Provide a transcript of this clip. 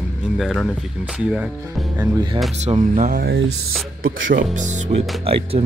In there, I don't know if you can see that. And we have some nice bookshops with items.